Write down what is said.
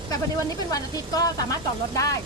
แต่พอดีวันนี้เป็นวันอาทิตย์ก็สามารถจอดรถได้